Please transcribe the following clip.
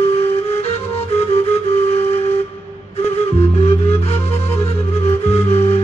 (no speech)